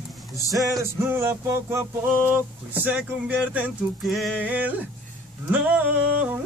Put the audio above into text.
Se desnuda poco a poco y se convierte en tu piel. No.